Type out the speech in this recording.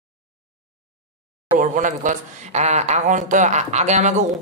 করবো না, because এখন তো আগে আমাকে।